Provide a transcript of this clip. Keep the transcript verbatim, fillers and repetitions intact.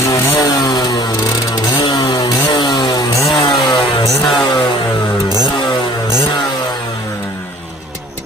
(no speech)